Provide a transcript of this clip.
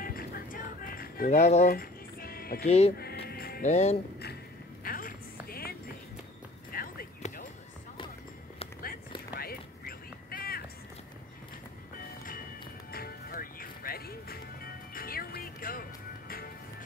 Cuidado. Aquí. Ven. Outstanding! Now that you know the song, let's try it really fast. Are you ready? Here we go.